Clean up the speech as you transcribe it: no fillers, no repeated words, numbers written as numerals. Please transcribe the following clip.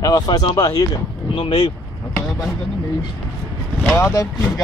Ela faz uma barriga no meio. Ela faz uma barriga no meio. Ela deve pingar.